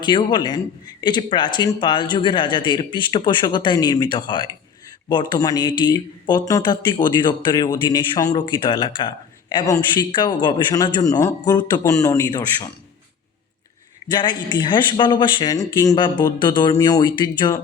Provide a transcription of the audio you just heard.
কেউ বলেন এটি প্রাচীন পাল যুগের রাজাদের পৃষ্ঠপোষকতায় নির্মিত হয়। বর্তমানে এটি প্রত্নতাত্ত্বিক অধিদপ্তরের অধীনে সংরক্ষিত এলাকা এবং শিক্ষা ও গবেষণার জন্য গুরুত্বপূর্ণ নিদর্শন। যারা ইতিহাস ভালোবাসেন কিংবা বৌদ্ধ ধর্মীয় ঐতিহ্য।